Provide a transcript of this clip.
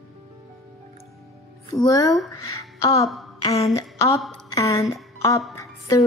Flew up and up and up through.